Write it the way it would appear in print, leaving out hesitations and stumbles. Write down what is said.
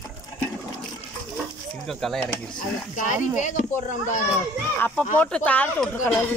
சிங்கம் களை இறங்கிருச்சு. கறி வேக போடுறோம் பாரு. அப்போ போட்டு தாழ்த்து விட்டுருக்கணும்.